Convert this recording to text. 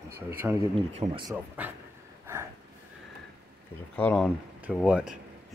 So they're trying to get me to kill myself. Because I've caught on to what